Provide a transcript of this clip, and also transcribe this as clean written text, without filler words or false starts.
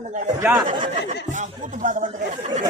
யா. நான் கூத்து பார்க்க வந்துக்கிறேன்.